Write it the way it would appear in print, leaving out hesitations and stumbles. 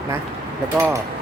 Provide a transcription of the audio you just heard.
นะ แล้วก็